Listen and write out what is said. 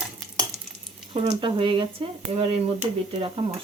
ফোড়নটা হয়ে গেছে। এবার এর মধ্যে বেটে রাখা মশলা।